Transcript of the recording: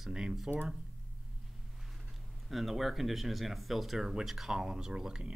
So name 4. And then the where condition is going to filter which columns we're looking